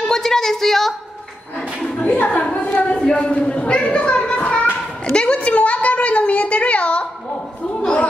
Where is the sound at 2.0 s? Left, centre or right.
Left.